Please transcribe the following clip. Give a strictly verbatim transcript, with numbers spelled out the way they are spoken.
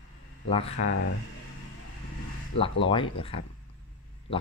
ราคา หลักร้อยนะครับ